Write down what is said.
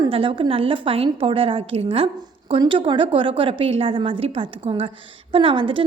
அந்த அளவுக்கு நல்ல ஃபைன் பவுடர் ஆக்கிருங்க. கொஞ்சம் கூட கொர கொரப்பே இல்லாத மாதிரி பார்த்துக்கோங்க. இப்போ நான் வந்துட்டு